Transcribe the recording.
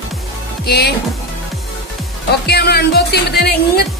Okay, നമ്മൾ unbox ചെയ്യുമ്പോൾ തന്നെ.